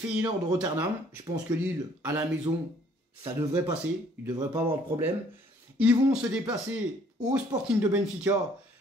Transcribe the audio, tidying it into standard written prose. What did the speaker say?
Feyenoord Rotterdam. Je pense que Lille, à la maison, ça devrait passer. Il ne devrait pas avoir de problème. Ils vont se déplacer au Sporting de Benfica.